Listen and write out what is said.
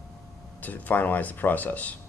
to finalize the process.